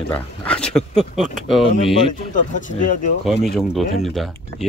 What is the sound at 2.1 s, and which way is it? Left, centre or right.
Speech, left.